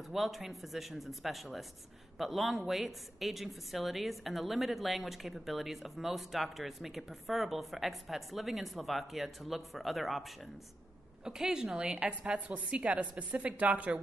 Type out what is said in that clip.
With well-trained physicians and specialists, but long waits, aging facilities, and the limited language capabilities of most doctors make it preferable for expats living in Slovakia to look for other options. Occasionally, expats will seek out a specific doctor.